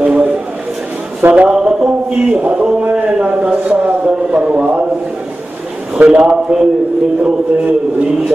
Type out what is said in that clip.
सदाकतों की हदों में न करता अगर परवाज़, खिलाफ फिक्र से।